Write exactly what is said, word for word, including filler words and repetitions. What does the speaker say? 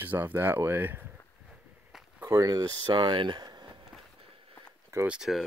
Is off that way. According to the sign, goes to